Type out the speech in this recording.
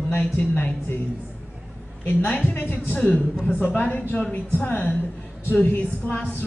1990s. In 1982, Professor Badejo returned to his classroom.